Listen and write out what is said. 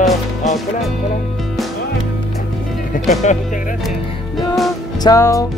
Hola, hola. Muchas gracias. No, chao.